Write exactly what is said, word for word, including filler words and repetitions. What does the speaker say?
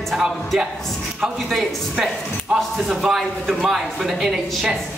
To our deaths? How do they expect us to survive a demise when the N H S